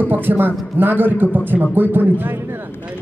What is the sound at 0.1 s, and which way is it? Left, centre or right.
A man's voice, right.